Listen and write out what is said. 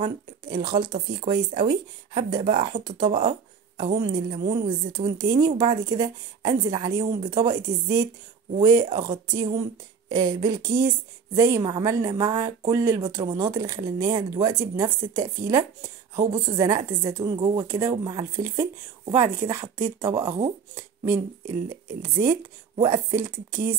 الخلطة فيه كويس قوي. هبدأ بقى أحط طبقة اهو من الليمون والزيتون تاني، وبعد كده انزل عليهم بطبقة الزيت واغطيهم بالكيس زي ما عملنا مع كل البطرمانات اللي خليناها دلوقتي بنفس التقفيلة اهو. بصوا زنقت الزيتون جوه كده مع الفلفل، وبعد كده حطيت طبقة اهو من الزيت وقفلت بكيس.